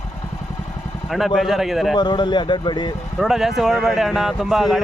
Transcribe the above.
ಅಣ್ಣ ಬೇಜಾರಾಗಿದ್ದಾರೆ. ತುಂಬಾ ರೋಡಲ್ಲಿ ಅಡ್ಡಾಡ್ಬೇಡಿ. ರೋಡ ಜಾಸ್ತಿ ಓಡಬೇಡಿ ಅಣ್ಣ, ತುಂಬಾ ಗಾಡಿ.